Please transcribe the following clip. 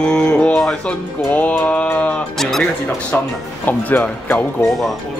哇，係信果啊！原來呢個字讀信啊！我唔知啊，九果啩。